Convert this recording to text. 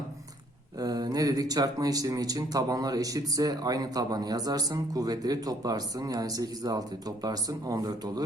Ne dedik? Çarpma işlemi için tabanlar eşitse aynı tabanı yazarsın. Kuvvetleri toplarsın. Yani 8 ile 6'yı toplarsın. 14 olur.